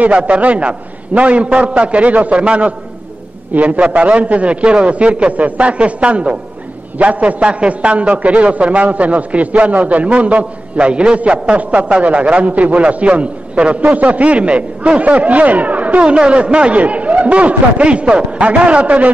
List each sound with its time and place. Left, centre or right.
0.0 s a man's voice: right